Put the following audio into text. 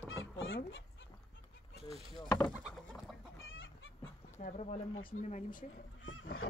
نه، برو بالا ماشین معلوم میشه.